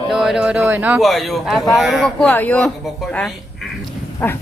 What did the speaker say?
โดยโดยโดยเนาะ กลัวอยู่ ป้าป้าก็กลัวอยู่ ก็บ่ค่อยมี ไป.